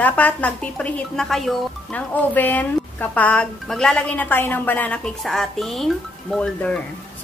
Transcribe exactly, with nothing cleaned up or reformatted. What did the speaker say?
Dapat nagpipreheat na kayo ng oven kapag maglalagay na tayo ng banana cake sa ating molder.